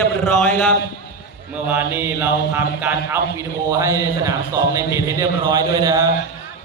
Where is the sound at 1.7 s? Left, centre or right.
Centre.